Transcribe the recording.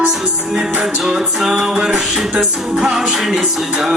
Susmita Jyotsna Varshita Subhashini.